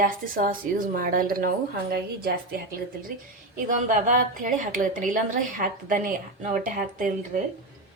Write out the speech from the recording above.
ಜಾಸ್ತಿ sauce use ಮಾಡಲ್ರಿ ನಾವು, ಹಾಗಾಗಿ ಜಾಸ್ತಿ ಹಾಕ್ಲತ್ತಿಲ್ಲ ರೀ. ಇದೊಂದು ಅದ ಅಂತ ಹೇಳಿ ಹಾಕ್ಲತ್ತೀನಿ, ಇಲ್ಲಾಂದ್ರೆ ಹಾಕ್ತಿದ್ದಾನೆ ನಾವು ಹೊಟ್ಟೆ ಹಾಕ್ತಾ ಇಲ್ರಿ.